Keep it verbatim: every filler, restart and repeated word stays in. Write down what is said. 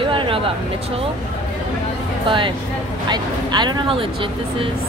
I don't know about Mitchell, but I, I don't know how legit this is.